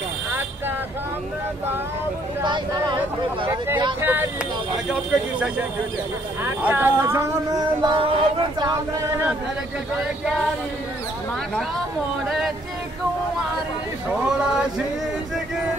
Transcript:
आकाशा में लाभ चाले 16 सींच।